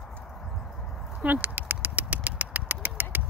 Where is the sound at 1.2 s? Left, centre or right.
Right.